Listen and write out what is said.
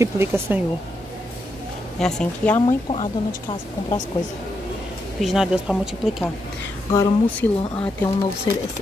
Multiplica, Senhor. É assim que a mãe, a dona de casa, compra as coisas. Pedindo a Deus pra multiplicar. Agora o mucilon, ah, tem um novo.